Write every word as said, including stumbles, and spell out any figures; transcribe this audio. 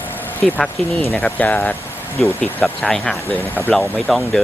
ที่พักที่นี่นะครับจะอยู่ติดกับชายหาดเลยนะครับ เราไม่ต้องเดิน